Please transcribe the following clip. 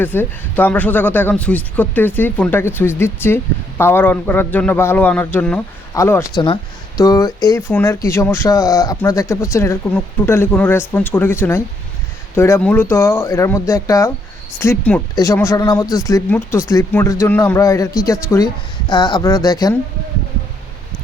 তো আমরা সোজা কথা এখন সুইচ করতেছি, ফোনটাকে সুইচ দিচ্ছি পাওয়ার অন করার জন্য বা আলো আনার জন্য, আলো আসছে না। তো এই ফোনের কী সমস্যা আপনারা দেখতে পাচ্ছেন, এটার কোনো টোটালি কোনো রেসপন্স কোনো কিছু নাই। তো এটা মূলত এটার মধ্যে একটা স্লিপ মোড, এই সমস্যাটার নাম হচ্ছে স্লিপ মোড। তো স্লিপ মোডের জন্য আমরা এটার কী কাজ করি আপনারা দেখেন।